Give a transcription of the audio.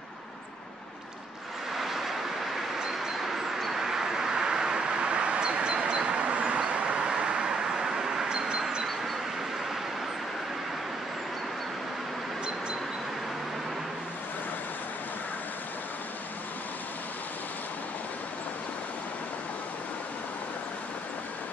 (no speech)